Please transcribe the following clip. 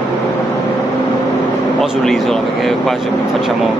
O sull'isola, perché qua facciamo.